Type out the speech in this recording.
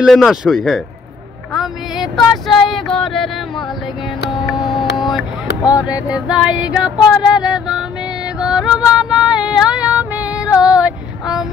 না সই। হ্যাঁ, আমি তো সেই ঘরের মালিক নই, পরের জায়গা পরের জমি ঘর বানাই আমি রই।